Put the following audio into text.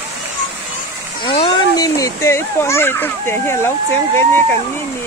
Aw Mimi te i pawh hei te te hi a lo cheng ve ni kan Mimi.